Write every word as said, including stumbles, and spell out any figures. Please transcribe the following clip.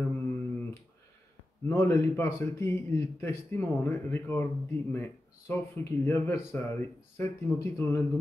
Ehm, Nole gli passa il, t- il testimone, ricordi me, soffochi gli avversari, settimo titolo nel.